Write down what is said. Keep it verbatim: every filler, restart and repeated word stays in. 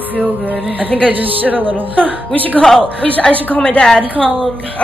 Feel good. I think I just shit a little. We should call, we should, I should call my dad. Call him.